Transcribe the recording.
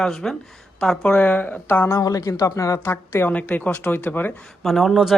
আসবেন, তারপরে তা না হলে কিন্তু আপনারা থাকতে অনেকটাই কষ্ট হইতে পারে, মানে অন্য।